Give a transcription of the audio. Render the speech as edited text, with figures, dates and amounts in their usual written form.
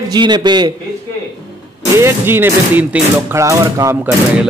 जीने पे, एक जीने पे तीन तीन लोग खड़ा और काम कर रहे हैं।